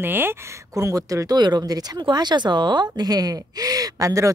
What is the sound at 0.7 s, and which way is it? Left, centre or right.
Speech, right.